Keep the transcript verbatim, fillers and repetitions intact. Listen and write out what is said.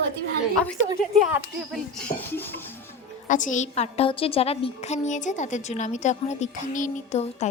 আমি তো ওইটা দিয়ে হাত দিয়ে ফেলেছি। আচ্ছা, এই পার্টটা হচ্ছে যারা দীক্ষা নিয়েছে তাদের জন্য। আমি তো এখনও দীক্ষা নিইনি, তো তাই।